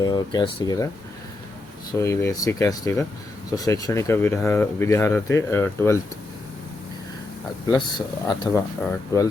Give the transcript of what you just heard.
ಕ್ಯಾಸ್ಟಿಗಿದೆ. So ಇದು SC caste ಇದೆ. So ಶೈಕ್ಷಣಿಕ ವಿದ್ಯಾರ್ಹತೆ 12th plus ಅಥವಾ 12th.